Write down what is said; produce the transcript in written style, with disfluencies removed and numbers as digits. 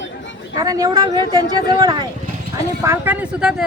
कारण एवढा वेळ त्यांच्याजवळ आहे आणि पालकांनी सुद्धा.